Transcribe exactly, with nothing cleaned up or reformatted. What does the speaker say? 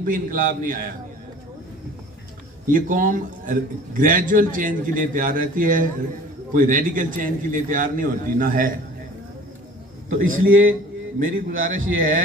भी इनकलाब नहीं आया। ये कौम ग्रेजुअल चेंज के लिए तैयार रहती है, कोई रेडिकल चेंज के लिए तैयार नहीं होती ना है। तो इसलिए मेरी गुजारिश ये है।